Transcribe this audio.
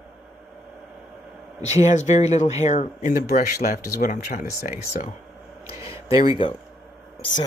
She has very little hair in the brush left is what I'm trying to say. So there we go. So.